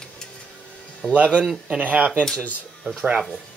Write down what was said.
11.5 inches of travel.